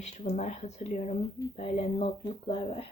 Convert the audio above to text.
İşte bunlar hatırlıyorum. Böyle notebooklar var.